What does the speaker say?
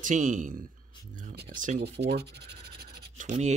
Now we got single 4, 28.